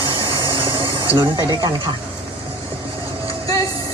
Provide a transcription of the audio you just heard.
ลุ้นไปด้วยกันค่ะ This.